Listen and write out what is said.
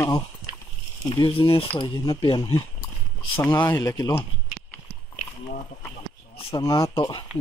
Business hoi hi na pen hi. Sanga hi le kilom. Sanga toh.